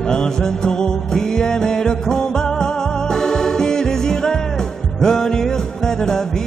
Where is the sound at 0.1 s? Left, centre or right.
Centre.